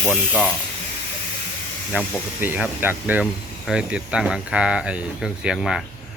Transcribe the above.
บนก็ ยังปกติครับจากเดิมเคยติดตั้งหลังคาไอ้เครื่องเสียงมา